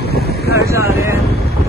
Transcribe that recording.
घर जा रहे हैं।